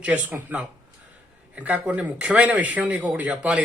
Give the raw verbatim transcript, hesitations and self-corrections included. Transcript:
చేసుకుంటున్నావు. ఇంకా కొన్ని ముఖ్యమైన విషయం నీకు ఒకటి చెప్పాలి.